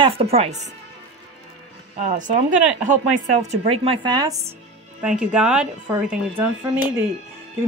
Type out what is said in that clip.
Half the price. So I'm going to help myself to break my fast. Thank you, God, for everything you've done for me. Giving